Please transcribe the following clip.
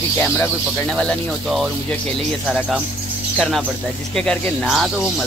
Camera कोई पकड़ने वाला नहीं होता और मुझे अकेले ये सारा काम करना पड़ता है, जिसके करके ना तो वो।